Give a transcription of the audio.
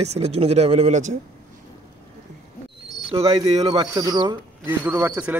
সেলের জন্য যেটা অ্যাভেলেবেল আছে। তো গাইজ এই হলো বাচ্চা দুটো, যে দুটো বাচ্চা সেলের।